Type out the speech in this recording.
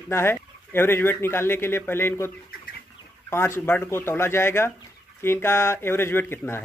कितना है। Average weight निकालने के लिए पहले इनको 5 बर्ड को तौला जाएगा कि इनका एवरेज वेट कितना है।